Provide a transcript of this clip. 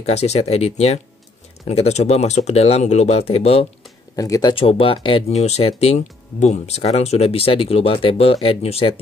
Aplikasi set editnya, dan kita coba masuk ke dalam global table dan kita coba add new setting. Boom, sekarang sudah bisa di global table add new setting.